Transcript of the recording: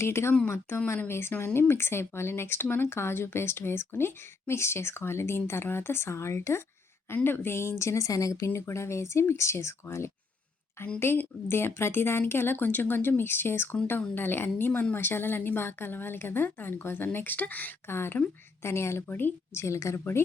నీట్గా మొత్తం మనం వేసినవన్నీ మిక్స్ అయిపోవాలి. నెక్స్ట్ మనం కాజు పేస్ట్ వేసుకుని మిక్స్ చేసుకోవాలి. దీని తర్వాత సాల్ట్ అండ్ వేయించిన శనగపిండి కూడా వేసి మిక్స్ చేసుకోవాలి. అంటే ప్రతిదానికి అలా కొంచెం కొంచెం మిక్స్ చేసుకుంటూ ఉండాలి. అన్నీ మన మసాలాలు అన్నీ బాగా కలవాలి కదా, దానికోసం. నెక్స్ట్ కారం, ధనియాల పొడి, జీలకర్ర పొడి.